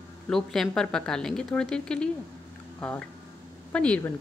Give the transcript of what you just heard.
Low flame पर पका लेंगे थोड़ी देर के लिए और पनीर बन।